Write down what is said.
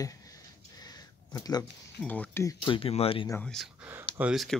मतलब वो ठीक, कोई बीमारी ना हो इसको। और इसके।